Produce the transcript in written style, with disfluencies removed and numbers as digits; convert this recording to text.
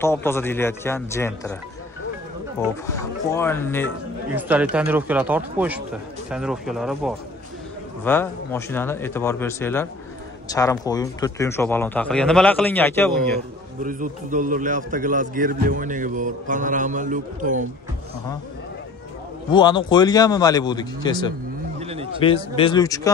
Top toza deyilayotgan Gentra. Xo'p, полный yuztalik тонировка lar tortib qo'yishibdi. Тонировка lari bor. Va mashinani e'tibor bersanglar, charm qo'yib, to'rtta yumshoq balon taqilgan. Nimalar qilingan, aka, bunga? 130 dollarlik автоглаз, гербli oynagi bor, panorama lyuk tom. Aha. Bu ani qo'yilganmi Malibuniki kesib? Без люк chiqqan.